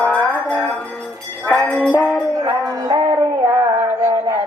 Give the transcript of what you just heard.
கண்டறி கண்டறியாதன.